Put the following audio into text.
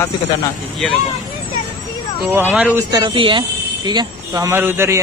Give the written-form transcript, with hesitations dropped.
काफ़ी खतरनाक है, ये देखो। तो हमारे उस तरफ ही है, ठीक है, तो हमारे उधर ही है।